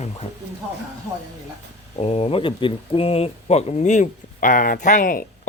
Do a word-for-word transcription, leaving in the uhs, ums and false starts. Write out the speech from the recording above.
ครับ กลุ่มท่อผาท่อหยังนี่ละ โอ้มันก็เป็นกลุ่มพวกมีอ่าทาง